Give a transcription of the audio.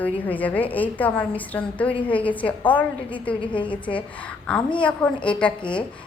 তৈরি হয়ে যাবে। এই তো আমার মিশ্রণ তৈরি হয়ে গেছে, অলরেডি তৈরি হয়ে গেছে। আমি এখন এটাকে